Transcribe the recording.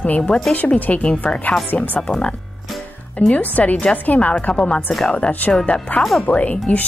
Me what they should be taking for a calcium supplement. A new study just came out a couple months ago that showed that probably you